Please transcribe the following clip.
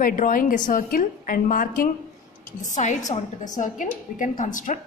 By drawing a circle and marking the sides onto the circle, we can construct.